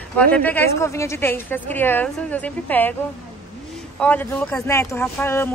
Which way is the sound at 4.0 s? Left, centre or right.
Centre.